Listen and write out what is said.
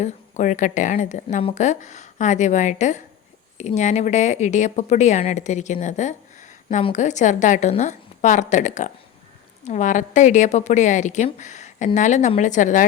കൊഴുക്കട്ടയാണിത്. നമുക്ക് ആദ്യമായിട്ട് ഞാനിവിടെ ഇടിയപ്പപ്പൊടിയാണ് എടുത്തിരിക്കുന്നത്. നമുക്ക് ചെറുതായിട്ടൊന്ന് വറുത്തെടുക്കാം. വറുത്ത ഇടിയപ്പപ്പൊടിയായിരിക്കും, എന്നാലും നമ്മൾ ചെറുതായിട്ട്.